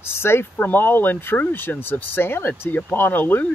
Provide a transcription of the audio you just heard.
Safe from all intrusions of sanity upon illusion.